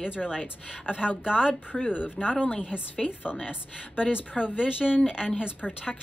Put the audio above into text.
Israelites of how God proved not only his faithfulness, but his provision and his protection.